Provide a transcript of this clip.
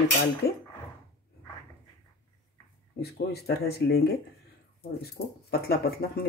निकाल के इसको इस तरह से लेंगे और इसको पतला पतला हम।